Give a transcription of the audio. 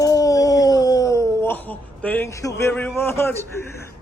Oh, wow. Thank you very much.